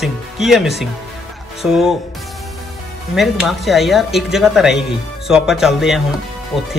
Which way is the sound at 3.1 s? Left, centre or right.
Centre.